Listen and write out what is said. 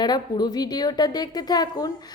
আপনারা পুরো ভিডিওটা দেখতে থাকুন।